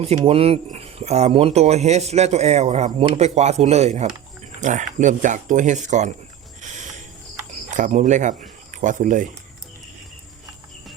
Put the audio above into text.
สิหมุนตัว H และตัว L นะครับหมุนไปขวาสุดเลยนะครับ อ่ะเริ่มจากตัว H ก่อน ครับหมุนไปเลยครับ ขวาสุดเลย